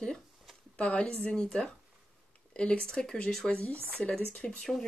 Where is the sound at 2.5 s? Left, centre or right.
Left.